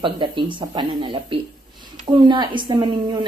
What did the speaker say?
Pagdating sa pananalapi. Kung nais naman ninyo na